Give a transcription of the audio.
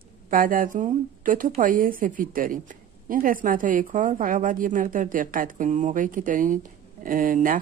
بعد از اون دو تا پایه سفید داریم. این قسمت های کار فقط باید یه مقدار دقت کنیم موقعی که دارین. نقش.